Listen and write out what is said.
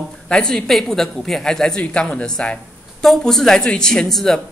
来自于背部的骨片，还是来自于肛门的鳃？都不是来自于前肢的。